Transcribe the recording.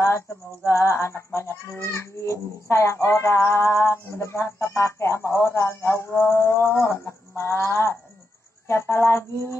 Semoga anak banyak duit, sayang orang, mudah-mudahan kepake sama orang, ya Allah. Anak emak, siapa lagi?